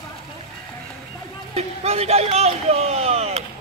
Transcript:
Very.